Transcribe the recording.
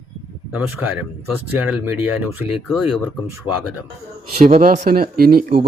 നമസ്കാരം, first channel media ന്യൂസിലേക്ക് ഏവർക്കും സ്വാഗതം. ശിവദാസന് ഇനി.